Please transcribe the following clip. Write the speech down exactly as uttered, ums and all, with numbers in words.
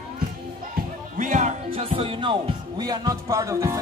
We are, just so you know, we are not part of the